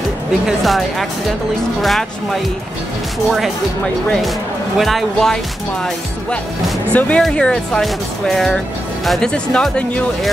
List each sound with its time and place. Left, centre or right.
0.5 s speech: centre
4.7 s speech: centre
6.9 s speech: centre
9.3 s speech: centre